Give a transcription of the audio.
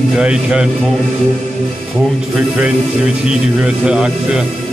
Dreikernpunkt, Punkt, Frequenz, Symmetrie gehörte Achse.